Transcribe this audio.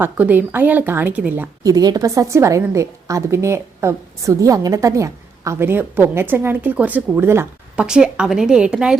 പക്വതയും അയാൾ കാണിക്കുന്നില്ല. ഇത് കേട്ടപ്പോ സച്ചി പറയുന്നുണ്ട്, അത് പിന്നെ സുധി അങ്ങനെ തന്നെയാ, അവന് പൊങ്ങച്ചം കാണിക്കൽ കുറച്ച് കൂടുതലാ. പക്ഷെ അവനെന്റെ ഏട്ടനായത്.